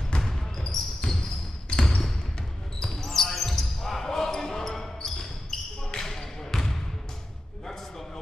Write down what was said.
That's the